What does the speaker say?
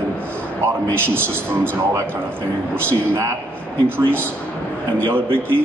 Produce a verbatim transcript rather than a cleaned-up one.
Automation systems and all that kind of thing. We're seeing that increase. And the other big piece